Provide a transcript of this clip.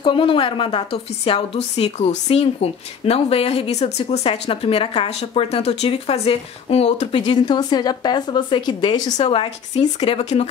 Como não era uma data oficial do ciclo 5, não veio a revista do ciclo 7 na primeira caixa, portanto eu tive que fazer um outro pedido. Então assim, eu já peço a você que deixe o seu like, que se inscreva aqui no